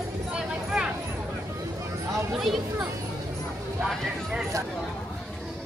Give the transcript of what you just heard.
Hey, my friend. Where are you from?